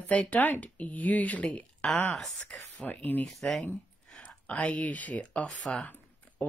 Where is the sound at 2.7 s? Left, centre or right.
Left.